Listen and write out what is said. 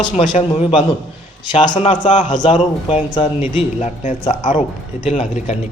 स्मशानभूमी बांधून शासनाचा हजारो रुपयांचा निधी लाटण्याचा आरोप येथील नागरिकांनी.